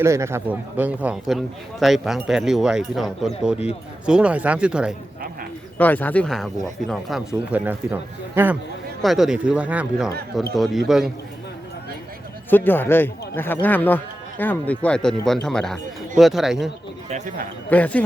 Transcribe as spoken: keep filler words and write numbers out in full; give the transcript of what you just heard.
เลยนะครับผมเบิ้งท้องเพิ่นใส่ปังแปดริ้วไว้พี่น้องต้นโตดี สูงร้อยสามสิบเท่าไหร่ ร้อยสามสิบห้าบวกพี่น้องความสูงเพิ่นนะพี่น้องงามควายตัวนี้ถือว่างามพี่น้องต้นโตดีเบิ้ง สุดยอดเลยนะครับงามเนาะงามด้วยควายตัวนี้บอลธรรมดา เปิดเท่าไหร่ฮึ แปดสิบห้า แปดสิบ